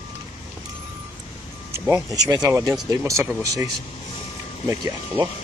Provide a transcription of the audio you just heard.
Tá bom? A gente vai entrar lá dentro daí e mostrar pra vocês como é que é, falou?